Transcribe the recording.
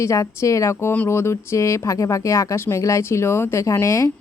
যাচ্ছে এরকম রোদ উঠছে, ফাঁকে ফাঁকে আকাশ মেঘলাই ছিল। তো এখানে।